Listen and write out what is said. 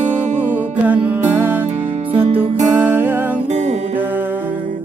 Bukanlah suatu hal yang mudah.